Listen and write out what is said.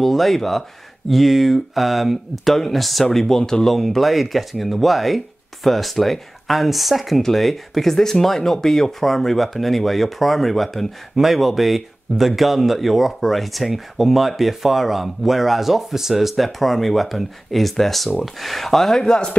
Labour, you don't necessarily want a long blade getting in the way, firstly, and secondly, because this might not be your primary weapon anyway. Your primary weapon may well be the gun that you're operating, or might be a firearm, whereas officers, their primary weapon is their sword. I hope that's